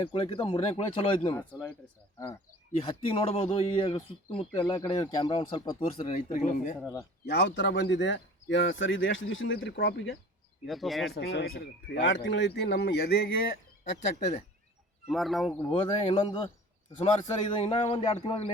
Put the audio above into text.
ಕುಳಕ್ಕಿಂತ ಮೂರನೇ ಕುಳೆ ಚಲೋ ಐತಿ ನಿಮ್ಗೆ. ಚಲೋ ಐತ್ರಿ ಸರ್. ಈ ಹತ್ತಿಗೆ ನೋಡ್ಬೋದು, ಈ ಸುತ್ತಮುತ್ತ ಎಲ್ಲ ಕಡೆ ಕ್ಯಾಮ್ರಾ ಒಂದು ಸ್ವಲ್ಪ ತೋರಿಸ್ರಿ ರೈತರಿಗೆ ನಿಮಗೆ. ಸರ್ ಅಲ್ಲ. ಯಾವ ಥರ ಬಂದಿದೆ ಸರ್? ಇದು ಎಷ್ಟು ದಿವಸದಿಂದ ಐತ್ರಿ ಕ್ರಾಪಿಗೆ? 2 ತಿಂಗಳು ಐತಿ. ನಮ್ಮ ಎದೆಗೆ ಟಚ್ ಆಗ್ತದೆ. ಸುಮಾರು ನಾವು ಹೋದ್ರೆ ಇನ್ನೊಂದು ಸುಮಾರು ಸರ್, ಇದು ಇನ್ನೂ ಒಂದು 2 ತಿಂಗಳು.